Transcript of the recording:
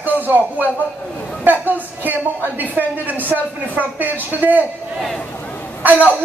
Beckles or whoever. Beckles came out and defended himself in the front page today. And at